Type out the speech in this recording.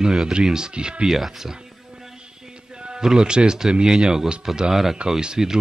Jednoj od rimskih pijaca. Vrlo često je mijenjao gospodara kao i svi drugi.